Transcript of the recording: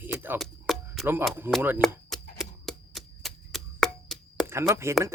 เผ็ดออก ลมออกหูรถนี่ คันว่าเผ็ดมัน